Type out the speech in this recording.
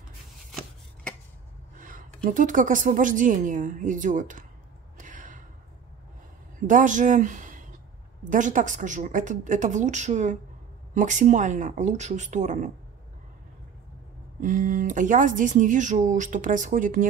Но тут как освобождение идет. Даже так скажу, это в лучшую, максимально лучшую сторону. Я здесь не вижу, что происходит.